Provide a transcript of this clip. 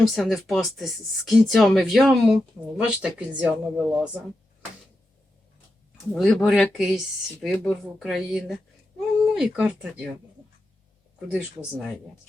Не впасти з кінцями в яму. О, бачите, як він з ями вилазить. Вибор якийсь, вибор в Україні. Ну і карта дьявола. Куди ж без неї?